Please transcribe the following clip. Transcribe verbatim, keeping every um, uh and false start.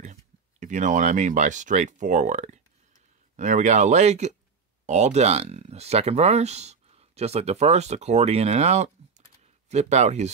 If you know what I mean by straightforward. And there we got a leg, all done. Second verse, just like the first, accordion and out. Flip out his